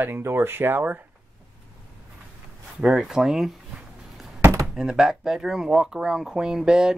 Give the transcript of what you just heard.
Sliding door shower. Very clean. In the back bedroom, walk around queen bed.